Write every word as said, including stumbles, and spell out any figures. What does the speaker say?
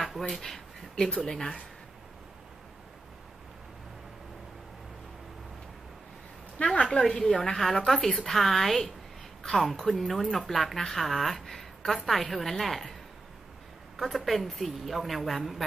ด้วย ริมสุดเลยนะ น่ารักเลยทีเดียวนะคะ แล้วก็สีสุดท้าย ของคุณนุ่นนบลักษ์นะคะ ก็สไตล์เธอนั่นแหละ ก็จะเป็นสีออกแนวแวม